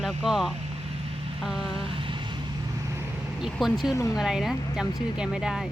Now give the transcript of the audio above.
แล้วก็ อีกคนชื่อลุงอะไรนะจำชื่อแกไม่ได้